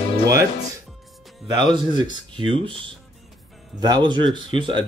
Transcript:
What? That was his excuse? That was your excuse? I